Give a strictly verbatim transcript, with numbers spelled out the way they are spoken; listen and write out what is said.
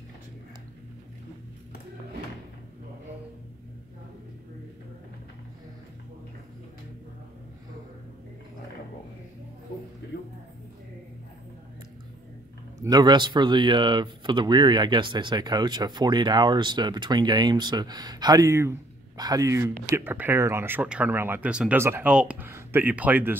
All right, I'm rolling. Cool. Good to go. No rest for the uh, for the weary, I guess they say, Coach. Uh, forty-eight hours uh, between games. Uh, how do you how do you get prepared on a short turnaround like this? And does it help that you played this?